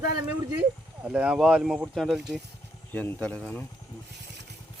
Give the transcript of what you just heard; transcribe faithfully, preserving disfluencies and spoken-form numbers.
തലമേ പിടിച്ച്. അല്ല, ഞാൻ വാലുമ്മ പിടിച്ചാണ്ട് വലിച്ച്. എന്തല്ലേ സാധനം?